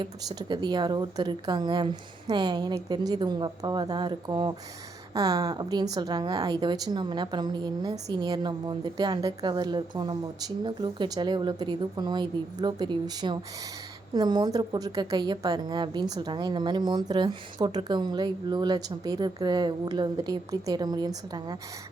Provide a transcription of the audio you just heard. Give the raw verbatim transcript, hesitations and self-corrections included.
பிடிச்சிட்டு இருக்கிறது யாரோ ஒருத்தர் இருக்காங்க, எனக்கு தெரிஞ்சு இது உங்கள் அப்பாவாக தான் இருக்கும் அப்படின்னு சொல்கிறாங்க. இதை வச்சு நம்ம என்ன பண்ண முடியும்? என்ன சீனியர், நம்ம வந்துட்டு அண்டர் கவரில் இருக்கோம், நம்ம ஒரு சின்ன க்ளூ கிடைச்சாலே இவ்வளோ பெரிய இது பண்ணுவோம், இது இவ்வளோ பெரிய விஷயம், இந்த மோந்திரம் போட்டிருக்க கையை பாருங்கள் அப்படின்னு சொல்கிறாங்க. இந்த மாதிரி மோந்திரம் போட்டிருக்கவங்கள இவ்வளோ லட்சம் பேர் இருக்கிற ஊரில் வந்துட்டு எப்படி தேட முடியும்னு சொல்கிறாங்க.